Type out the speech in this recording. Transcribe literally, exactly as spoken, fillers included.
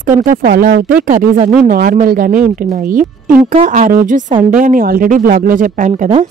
కనుక ఫాలో అవుతే కర్రీస్ అన్ని నార్మల్ గానే ఉంటున్నాయి. ఇంకా ఆ రోజు సండే అని ఆల్రెడీ బ్లాగ్ లో చెప్పాను కదా.